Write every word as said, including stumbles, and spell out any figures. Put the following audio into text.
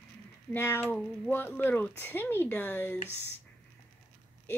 Now, what little Timmy does